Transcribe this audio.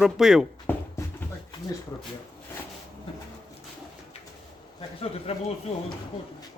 Пропив. Так, ми ж проп'ємо. Так і що, ти треба було цього.